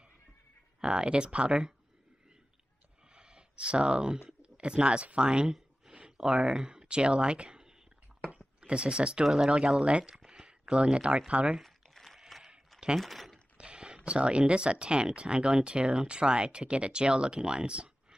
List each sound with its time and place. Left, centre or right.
0.7 s speech: centre
3.2 s a sound: centre
4.4 s speech: right
8.3 s a sound: right
9.2 s speech: centre
9.6 s speech: right
10.1 s a sound: centre
10.4 s speech: right
11.6 s crumpling: centre
13.0 s speech: centre
13.6 s speech: centre